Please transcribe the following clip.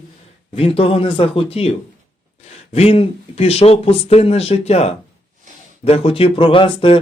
Він того не захотів. Він пішов в пустинне життя, де хотів провести.